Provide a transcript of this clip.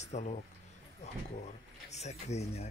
Asztalok, akkor szekrények.